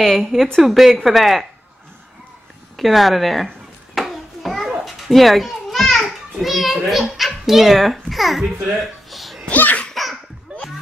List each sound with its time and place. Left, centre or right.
0.0 s a child's voice: centre
2.8 s a child's voice: centre
3.9 s hands: centre
4.8 s a sound: centre
6.3 s a child's voice: centre
8.7 s a sound: centre
9.5 s laughter: left